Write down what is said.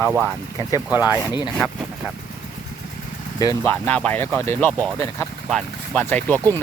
หว่านแคลเซียมคลอไรด์อันนี้นะครับ เดินหว่านหน้าใบแล้วก็เดินรอบบ่อด้วยนะครับหว่านใส่ตัวกุ้ง